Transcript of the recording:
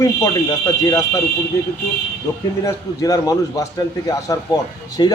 Important রাস্তা, যে রাস্তার উপর দিয়ে কিন্তু দক্ষিণ দিনাজপুর জেলার মানুষ বাস স্ট্যান্ড থেকে আসার পর সেই।